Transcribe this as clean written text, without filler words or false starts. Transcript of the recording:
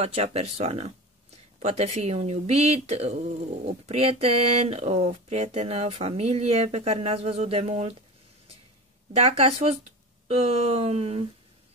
Acea persoană. Poate fi un iubit, un prieten, o prietenă, familie pe care n-ați văzut de mult. Dacă ați fost